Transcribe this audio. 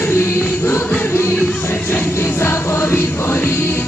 Рвіть, люди, рвіть, Шевченків заповіт поріг.